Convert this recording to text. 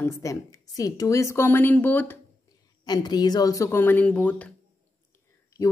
Them. See, 2 is common in both and 3 is also common in both. You